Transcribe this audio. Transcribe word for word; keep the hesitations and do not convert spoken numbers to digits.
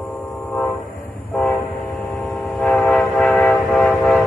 (no speech)